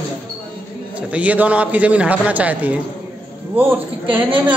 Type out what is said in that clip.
अच्छा, तो ये दोनों आपकी ज़मीन हड़पना चाहती हैं? वो उसके कहने में।